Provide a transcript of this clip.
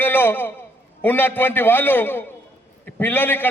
ఉన్నటువంటి వాళ్ళు పిల్లలు ఇక్కడ.